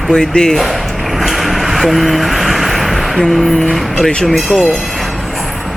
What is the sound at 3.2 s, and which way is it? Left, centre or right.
Speech, centre.